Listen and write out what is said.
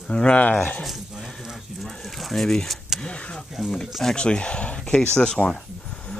All right, maybe actually case this one.